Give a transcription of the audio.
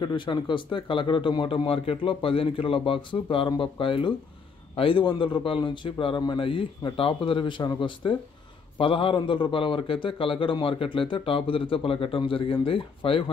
విషయానికి వస్తే కలకడ టొమాటో మార్కెట్లో 15 కిలోల బాక్సు ప్రారంభ కాయలు 500 రూపాయల నుంచి ప్రారంభమైనాయి. ఇంకా టాప్ ధర విషయానికి వస్తే 1600 రూపాయల వరకు అయితే కలకడ మార్కెట్లో అయితే టాప్ ధర అయితే పలకటం జరిగింది. 500.